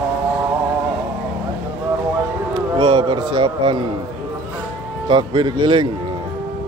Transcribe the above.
Wah, persiapan takbir keliling.